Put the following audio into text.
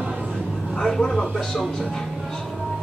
One of our best songs, I think, is.